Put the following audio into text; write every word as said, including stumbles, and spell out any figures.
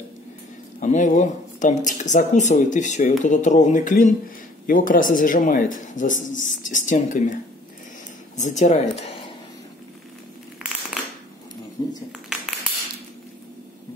Оно его там закусывает, и все. И вот этот ровный клин его как раз и зажимает за стенками, затирает. Вот, видите?